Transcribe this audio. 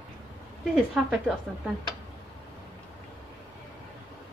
This is half packet of santan.